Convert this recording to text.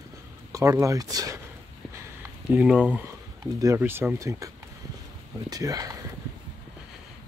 Car lights, you know there is something. But yeah.